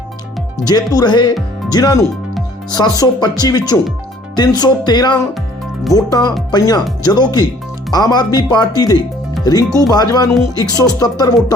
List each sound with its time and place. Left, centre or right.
0.6 s speech: centre